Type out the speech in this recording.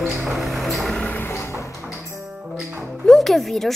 Nunca vira.